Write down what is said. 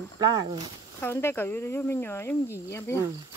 Pla rồi. Thằng đây có cái mình nhỏ giống gì em biết.